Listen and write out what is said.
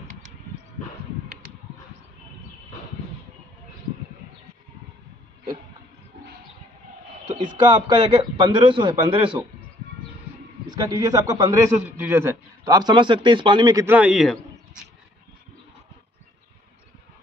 तो इसका आपका जाके 1500 है, 1500 इसका TDS आपका 1500 TDS है। तो आप समझ सकते हैं इस पानी में कितना ई है।